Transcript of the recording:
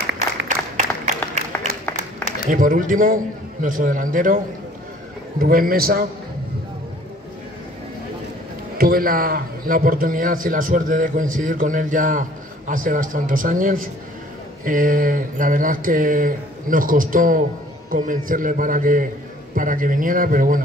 Y por último, nuestro delantero, Rubén Mesa. Tuve la oportunidad y la suerte de coincidir con él ya hace bastantes años. La verdad es que nos costó convencerle para que viniera, pero bueno.